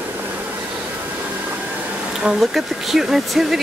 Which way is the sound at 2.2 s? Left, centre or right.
Centre.